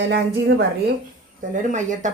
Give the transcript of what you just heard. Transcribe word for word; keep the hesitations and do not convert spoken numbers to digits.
മേലാഞ്ചി എന്ന് പറയും, ചിലർ മയ്യത്ത.